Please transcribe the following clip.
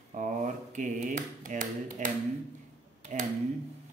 और KLMN।